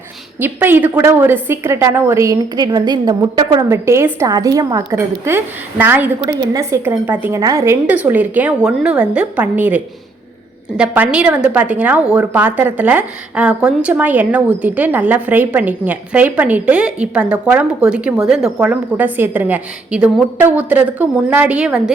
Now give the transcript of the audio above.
இப்போ இது கூட ஒரு சீக்ரெட்டான ஒரு இன்க்ரீடியன்ட் வந்து இந்த முட்டை குழம்பு டேஸ்ட் அதிகமாக்குறதுக்கு நான் இது கூட என்ன சேர்க்குறேன்னு பார்த்தீங்கன்னா ரெண்டு சொல்லியிருக்கேன். ஒன்று வந்து பன்னீர். இந்த பன்னீரை வந்து பார்த்திங்கன்னா ஒரு பாத்திரத்தில் கொஞ்சமாக எண்ணெய் ஊற்றிட்டு நல்லா ஃப்ரை பண்ணிக்கங்க. ஃப்ரை பண்ணிவிட்டு இப்போ அந்த குழம்பு கொதிக்கும் போது இந்த குழம்பு கூட சேர்த்துருங்க. இது முட்டை ஊற்றுறதுக்கு முன்னாடியே வந்து.